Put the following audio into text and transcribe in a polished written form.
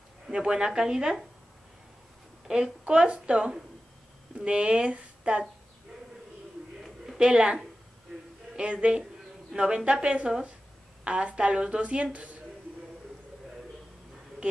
De buena calidad. El costo de esta tela es de 90 pesos hasta los 200.